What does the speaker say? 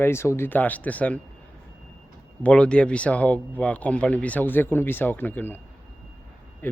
সৌদিতে আসতে চান, বলদিয়া ভিসা হোক বা কোম্পানি ভিসা হোক, যে কোনো ভিসা হোক না কেন।